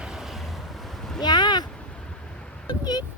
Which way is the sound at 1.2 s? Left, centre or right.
Left.